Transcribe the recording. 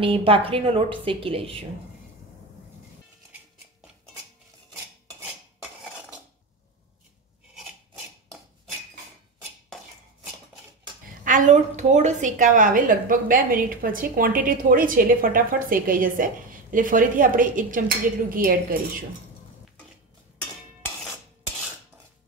અને ભાખરીનો લોટ શેકી લઈશું. આ લોટ થોડો શેકાવા આવે, લગભગ 2 મિનિટ પછી. ક્વોન્ટિટી થોડી છે એટલે ફટાફટ શેકાઈ જશે. એટલે ફરીથી આપણે 1 ચમચી જેટલું ઘી એડ કરીશું.